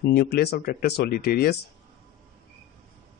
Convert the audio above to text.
Nucleus of tractus solitarius.